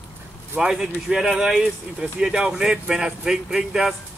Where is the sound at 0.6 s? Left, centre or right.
Centre.